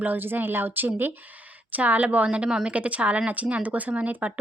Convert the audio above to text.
Blouse design ఇలా వచ్చింది. చాలా బాగుందండి. మమ్మీకి అయితే చాలా నచ్చింది. అందుకోసం అనేది పట్టు.